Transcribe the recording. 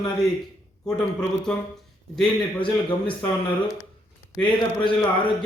ఉన్నది కూటమి ప్రభుత్వం. దీన్ని ప్రజలు గమనిస్తూ ఉన్నారు. పేద ప్రజల ఆరోగ్య.